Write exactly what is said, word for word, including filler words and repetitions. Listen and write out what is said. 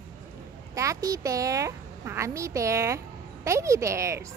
Daddy bear, mommy bear, baby bears.